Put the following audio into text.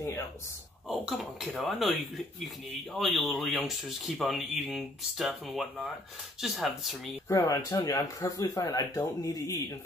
Else. Oh, come on, kiddo. I know you can eat. All you little youngsters keep on eating stuff and whatnot. Just have this for me. Grandma, I'm telling you, I'm perfectly fine. I don't need to eat. In